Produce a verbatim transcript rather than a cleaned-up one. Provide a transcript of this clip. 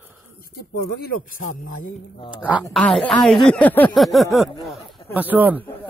Ti pol bang ilop sam ngai. Ai ai ni. Pason.